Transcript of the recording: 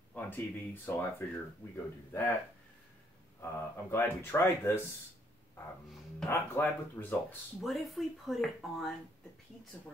on TV, so I figure we go do that. I'm glad we tried this. I'm not glad with the results. What if we put it on the pizza we're